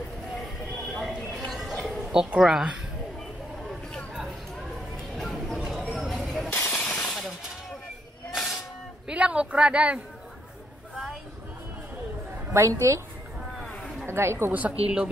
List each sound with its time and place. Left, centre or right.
0.9 s a sound: centre
2.4 s speech: centre
5.1 s a sound: centre
6.7 s shatter: centre
7.1 s shatter: centre
8.3 s hiss: centre
9.0 s a man's voice: centre
12.6 s a woman's voice: right
14.0 s a woman's voice: right
14.5 s a woman's voice: centre